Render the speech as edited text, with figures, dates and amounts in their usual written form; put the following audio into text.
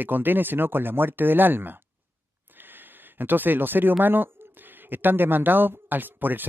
Condene, sino con la muerte del alma. Entonces los seres humanos están demandados por el